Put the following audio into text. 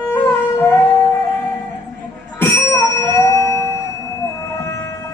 (no speech)